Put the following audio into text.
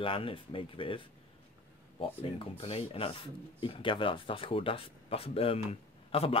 It's make of it is. Watling Company, and that's, you can gather that's called, that's a black.